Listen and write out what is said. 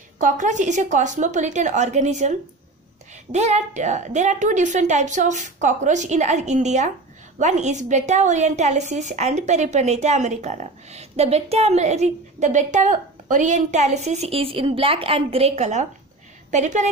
Cockroach is a cosmopolitan organism. There are two different types of cockroach in India. One is Blatta orientalis and Periplaneta americana. The Blatta orientalis is in black and grey color. Periplaneta